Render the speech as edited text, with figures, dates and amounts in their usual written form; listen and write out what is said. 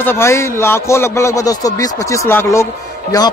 तो भाई लाखों, लगभग लगभग दोस्तों 20-25 लाख लोग यहाँ।